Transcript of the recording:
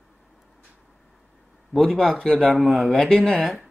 බෝධිපාක්ෂික ධර්ම වැඩෙන.